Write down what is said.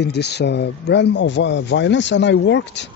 In this realm of violence, and I worked.